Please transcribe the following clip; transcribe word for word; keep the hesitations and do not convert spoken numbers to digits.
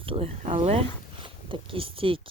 Але такі стійкі.